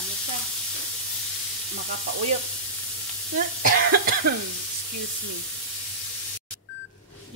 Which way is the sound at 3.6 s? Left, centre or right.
Right.